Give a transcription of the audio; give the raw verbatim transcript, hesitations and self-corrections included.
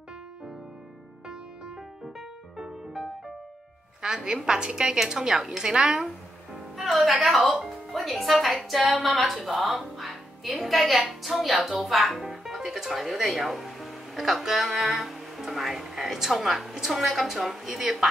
啊，點白切雞嘅蔥油完成啦！Hello，大家好，歡迎收睇張媽媽廚房。點雞嘅蔥油做法，我哋嘅材料咧有一嚿薑啦，同埋誒啲蔥啦。啲蔥咧，今次我呢啲白。